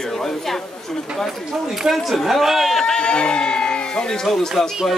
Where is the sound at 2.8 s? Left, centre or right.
Left.